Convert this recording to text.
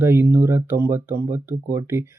299 ಕೋಟಿ.